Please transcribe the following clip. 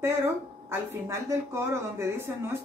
Pero al final del coro, donde dice no es